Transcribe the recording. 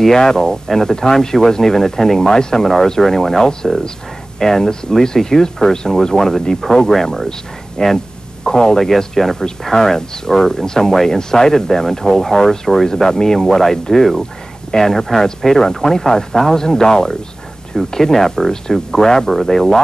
Seattle, and at the time she wasn't even attending my seminars or anyone else's. And this Lisa Hughes person was one of the deprogrammers and called, I guess, Jennifer's parents, or in some way incited them and told horror stories about me and what I do. And her parents paid around $25,000 to kidnappers to grab her. They locked